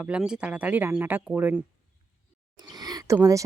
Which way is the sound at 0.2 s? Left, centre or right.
Centre.